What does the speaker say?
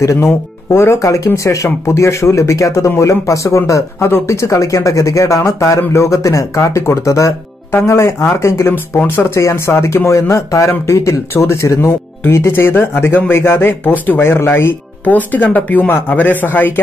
ഓരോ കളിക്കും ശേഷം പുതിയ ഷൂ ലഭിക്കാത്തത് മൂലം പശ കൊണ്ട് അതൊട്ടിച്ച് കളിക്കേണ്ട ഗതികേടാണ് താരം ലോകത്തിന് കാട്ടിക്കൊടുത്തത്. തങ്ങളെ ആർക്കെങ്കിലും സ്പോൺസർ ചെയ്യാൻ സാധിക്കുമോ എന്ന് താരം ട്വീറ്റിൽ ചോദിച്ചിരുന്നു. ട്വീറ്റ് ചെയ്ത് അധികം വൈകാതെ പോസ്റ്റ് വൈറലായി. പോസ്റ്റ് കണ്ട പ്യൂമ അവരെ സഹായിക്കാൻ